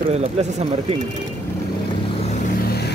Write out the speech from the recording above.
De la Plaza San Martín.